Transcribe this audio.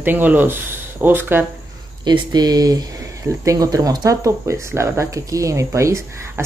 Tengo los Oscar, tengo termostato, pues la verdad que aquí en mi país.